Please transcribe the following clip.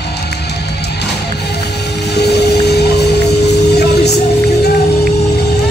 Y'all be safe. Good night.